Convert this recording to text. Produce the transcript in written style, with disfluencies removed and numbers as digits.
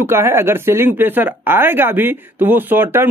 चुका है। अगर सेलिंग प्रेशर आएगा भी तो वो शॉर्ट टर्म।